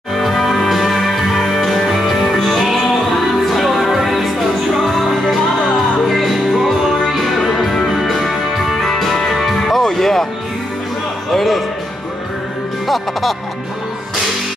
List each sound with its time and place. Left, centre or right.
0.1 s music: centre
8.8 s music: centre
11.3 s music: centre
12.8 s music: centre